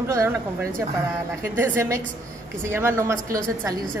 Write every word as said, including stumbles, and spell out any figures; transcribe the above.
Dar una conferencia para la gente de Cemex que se llama No Más Closet, salirse.